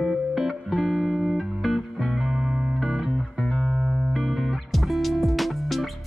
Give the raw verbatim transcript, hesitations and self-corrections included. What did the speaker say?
(no speech)